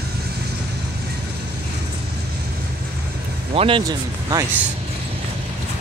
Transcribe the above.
One engine, nice.